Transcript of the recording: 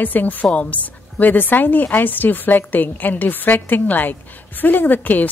Rising forms, with the shiny ice reflecting and refracting light, filling the cave.